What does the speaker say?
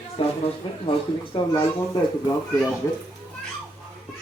Staff announcement, housekeeping staff Lalmohan দা একটু ground ফ্লোরে আসবেন।